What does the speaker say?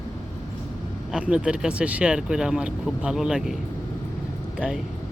আপনাদের কাছে শেয়ার করে আমার খুব ভালো লাগে। তাই।